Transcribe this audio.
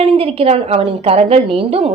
அணிந்திருக்கிறான். அவனின் கரங்கள் நீண்டும்.